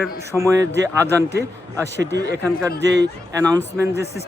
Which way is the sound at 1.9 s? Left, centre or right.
Right.